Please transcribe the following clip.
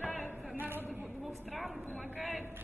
Народы двух стран, помогает.